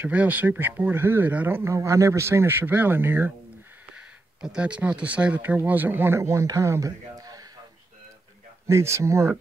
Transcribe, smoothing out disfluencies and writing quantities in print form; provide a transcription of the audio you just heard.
Chevelle Super Sport hood. I don't know. I never seen a Chevelle in here, but that's not to say that there wasn't one at one time, but needs some work.